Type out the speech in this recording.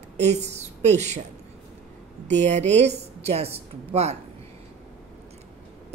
Is special. There is just one.